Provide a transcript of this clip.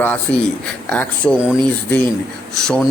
রাশি 119 দিন। শনি।